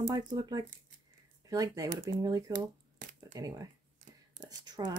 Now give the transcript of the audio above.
Handbags look like. I feel like they would have been really cool. But anyway, let's try.